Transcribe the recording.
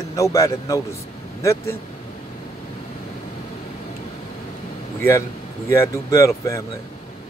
Nobody noticed nothing. We gotta do better, family.